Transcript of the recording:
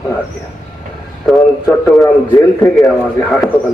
আর কি। তখন চট্টগ্রাম জেল থেকে আমাকে হাসপাতালে।